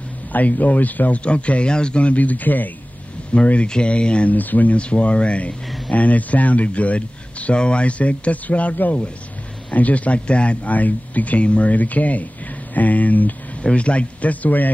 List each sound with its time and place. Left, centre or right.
0.3 s speech: left
1.2 s speech: left
3.3 s speech: left
4.3 s speech: left
4.7 s speech: left
13.6 s speech: left